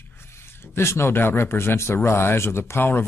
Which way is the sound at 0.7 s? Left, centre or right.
Left.